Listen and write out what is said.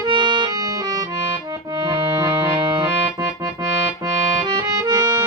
(no speech)